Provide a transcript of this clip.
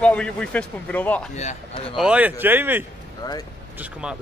What, we fist pumping or what? Yeah. How are you, Jamie? All right. Just come out.